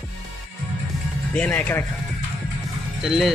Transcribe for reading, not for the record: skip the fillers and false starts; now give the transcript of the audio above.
देना एकरा। चले।